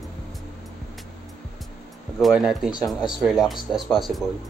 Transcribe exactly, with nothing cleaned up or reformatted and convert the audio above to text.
Magawa natin siyang as relaxed as possible.